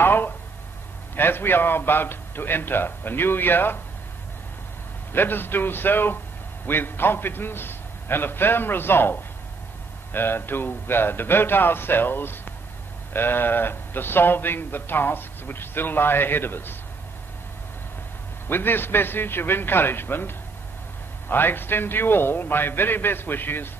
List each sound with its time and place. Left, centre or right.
0.0 s a sound: left
1.1 s speech: left
5.1 s speech: left
18.5 s speech: left